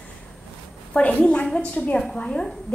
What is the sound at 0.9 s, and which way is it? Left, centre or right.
A woman's voice, left.